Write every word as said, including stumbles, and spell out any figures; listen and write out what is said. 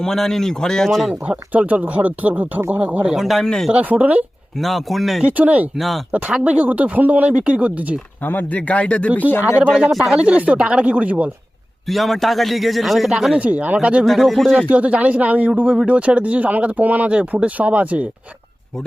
প্রমাণ আনিনি, ঘরে আছে। প্রমাণ আন- ঘর- চল চল ঘরে, তোর তোর ঘরে ঘরে এখন টাইম নেই। তোর কাছে ফটো নেই? না, ফোন নেই। কিচ্ছু নেই? না। তা থাকবে কি করে? তুই ফোন তো মনে হয় বিক্রি করে দিচ্ছি। আমার যে গাড়িটা তুই কি আগের বারে যে আমার টাকা নিয়েছিলিস তো টাকাটা কি করেছি বল? তুই আমার টাকা নিয়ে গেছিলিস। আমি তো টাকা নিয়েছি, আমার কাছে ভিডিও ফুটেজ, তুই হয়তো জানিস না, আমি ইউটিউবে ভিডিও ছেড়ে দিয়েছি, আমার কাছে প্রমাণ আছে, ফুটেজ সব আছে।